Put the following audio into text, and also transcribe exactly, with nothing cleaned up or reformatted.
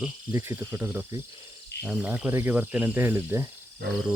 Dixit photography. ನಾನು ನಾಲ್ಕುವರೆಗೆ ಬರ್ತೇನೆ ಅಂತ ಹೇಳಿದ್ದೆ. ಅವರು.